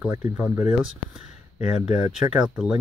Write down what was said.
Collecting Fun videos. And check out the link.